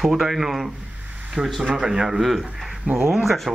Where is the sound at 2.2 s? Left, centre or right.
Centre.